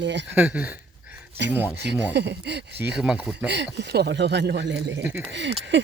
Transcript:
สีม่วง สีม่วง สีคือมังคุดเนาะ บอกแล้วว่านอนแหล่ๆ